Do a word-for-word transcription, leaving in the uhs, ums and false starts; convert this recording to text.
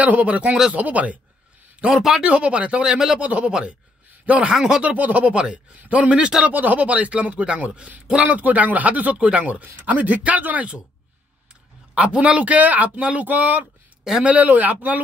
হ'ব পাৰে, কংগ্ৰেছ হ'ব পাৰে, তেওঁৰ পাৰ্টি হ'ব পাৰে, তেওঁৰ M L A পদ হ'ব পাৰে, তেওঁৰ সাংসদৰ পদ হ'ব পাৰে, তেওঁৰ মিনিষ্টাৰৰ পদ হ'ব পাৰে। ইছলামতকৈ ডাঙৰ, কোৰাণতকৈ ডাঙৰ, হাদিছতকৈ ডাঙৰ। আমি ধিক্কাৰ জনাইছোঁ। আপোনালোকে আপোনালোকৰ M L A লৈ আপোনালোক।